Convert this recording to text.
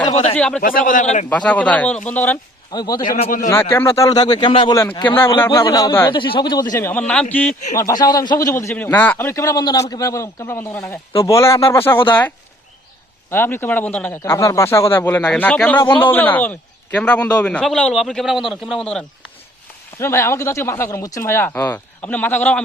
বলতেছি, আপনি ক্যামেরা বন্ধ করেন। বাসা কোথায়? ক্যামেরা বন্ধ করেন, আমি বলতেছি, আমি বলতেছি। না, ক্যামেরা চালু থাকবে, ক্যামেরা বলেন, ক্যামেরা বলেন, আপনার বাসা কোথায়? বলতেছি, সবকিছু বলতেছি আমি। আমার নাম কি, আমার বাসা কোথায়, আমি সবকিছু বলতেছি আমি। না। আপনি ক্যামেরা বন্ধ না, আপনি ক্যামেরা বন্ধ করেন আগে। তো বলেন আপনার বাসা কোথায়? হ্যাঁ, আপনি ক্যামেরা বন্ধ করেন আগে, ক্যামেরা আপনার বাসা কোথায় বলেন আগে। না, ক্যামেরা বন্ধ হবে না, ক্যামেরা বন্ধ হবে না। সবগুলো বলবো, আপনি ক্যামেরা বন্ধ করেন, ক্যামেরা বন্ধ করেন। শুনুন ভাই, আমার কিন্তু আজকে মাথা গরম, বুঝছেন ভাইয়া? হ্যাঁ। আপনি মাথা গরম।